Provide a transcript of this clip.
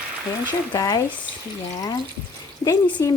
Ayan siya guys. Ayan. Then, isim